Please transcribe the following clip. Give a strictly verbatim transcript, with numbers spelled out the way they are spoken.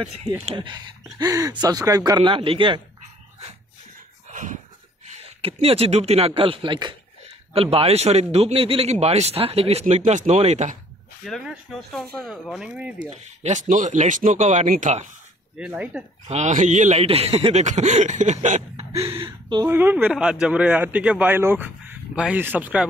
Subscribe करना, ठीक है। कितनी अच्छी धूप थी ना कल, लाइक कल बारिश हो रही थी, धूप नहीं थी लेकिन बारिश था, लेकिन इतना स्नो नहीं था। ये लोग ने स्नो स्टॉर्म का वार्निंग भी नहीं दिया। ये snow, light snow का वार्निंग था। ये लाइट है? हाँ ये लाइट है देखो। Oh my God, मेरा हाथ जम रहे हैं यार। ठीक है बाय लोग, बाय, सब्सक्राइब।